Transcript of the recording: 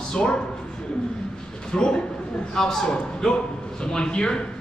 Absorb, throw, absorb, go. Someone here.